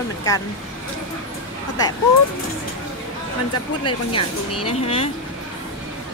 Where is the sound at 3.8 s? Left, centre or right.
Centre.